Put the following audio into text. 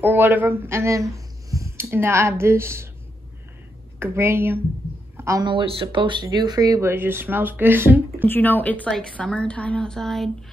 Or whatever. And then now I have this geranium. I don't know what it's supposed to do for you, but it just smells good. You know, it's like summertime outside.